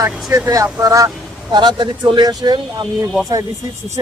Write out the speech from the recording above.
রাখছে যে আপনারা তাড়াতাড়ি চলে আসেন, আমি বসাই দিছি।